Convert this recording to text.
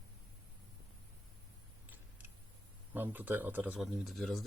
Mam tutaj, o, teraz ładnie widać.